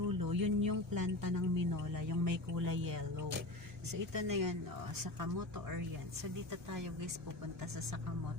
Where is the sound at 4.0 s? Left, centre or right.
Right.